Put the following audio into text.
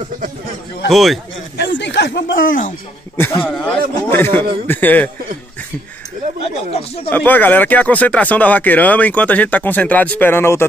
Foi. Eu não tem caixa pra banana, não. Caralho, é banana, viu? É. Pô, galera, aqui é a concentração da vaqueirama. Enquanto a gente tá concentrado esperando a outra